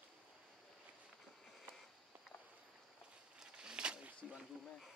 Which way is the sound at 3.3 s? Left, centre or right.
Centre.